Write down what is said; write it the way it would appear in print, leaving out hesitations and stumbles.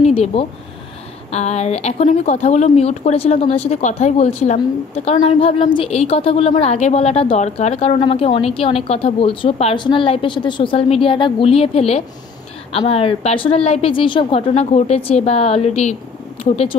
দেবো। আর এখন আমি কথাগুলো মিউট করেছিলাম, তোমাদের সাথে কথাই বলছিলাম, তো কারণ আমি ভাবলাম যে এই কথাগুলো আমার আগে বলাটা দরকার, কারণ আমাকে অনেকে অনেক কথা বলছো, পার্সোনাল লাইফের সাথে সোশ্যাল মিডিয়াটা গুলিয়ে ফেলে আমার পার্সোনাল লাইফে যেই সব ঘটনা ঘটেছে বা অলরেডি ঘটে।